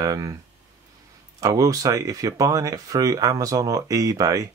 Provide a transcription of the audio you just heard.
I will say, if you're buying it through Amazon or eBay,